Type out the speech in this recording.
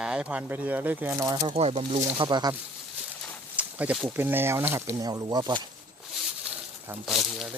ายพันธุ์ไปทีละเล็กทีละน้อยค่อยๆบำรุงเข้าไปครับ ก็จะปลูกเป็นแนวนะครับ เป็นแนวรั้วไป ทำไปทีละเล็ก